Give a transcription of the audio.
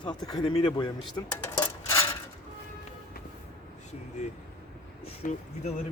Tahta kalemiyle boyamıştım. Şimdi şu vidaları.